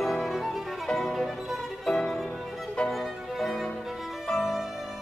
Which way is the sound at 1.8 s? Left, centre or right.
Centre.